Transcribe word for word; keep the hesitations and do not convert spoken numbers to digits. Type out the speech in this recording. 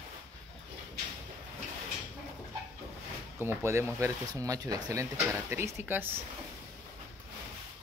Como podemos ver, este es un macho de excelentes características.